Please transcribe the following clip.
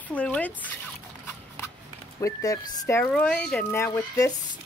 Fluids with the steroid and now with this.